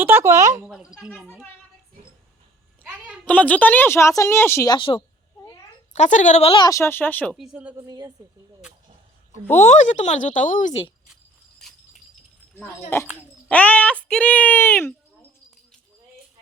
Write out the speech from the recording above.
জুতা কয়? তোমার জুতা নিয়ে আসো, আচার নিয়ে আসি, আসো। কাছের ঘরে বলো, আসো আসো আসো। ওই যে তোমার জুতা, ওই যে। এই আইসক্রিম।